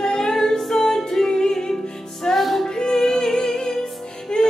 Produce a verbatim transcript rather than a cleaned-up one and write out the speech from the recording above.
There's a deep settled peace.